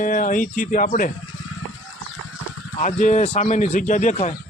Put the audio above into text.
અહીંથી તે આપણે આજે સામેની જગ્યા દેખાય.